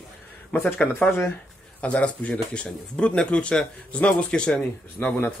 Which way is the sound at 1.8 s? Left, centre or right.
Left.